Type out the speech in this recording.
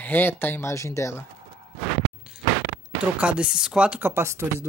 Reta a imagem dela. Trocado esses quatro capacitores do